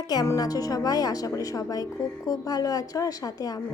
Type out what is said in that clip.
কেমন আছো সবাই? আশা করি সবাই খুব খুব ভালো আছো, আর সাথে আমরা।